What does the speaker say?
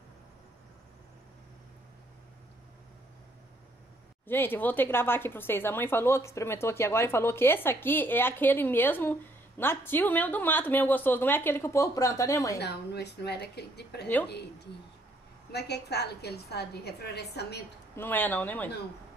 Gente, eu vou ter que gravar aqui pra vocês. A mãe falou que experimentou aqui agora e falou que esse aqui é aquele mesmo nativo mesmo do mato, mesmo gostoso. Não é aquele que o povo planta, né, mãe? Não, esse não era aquele de Viu? Como é que é que fala que eles falam de reflorestamento? Não é não, né, mãe? Não.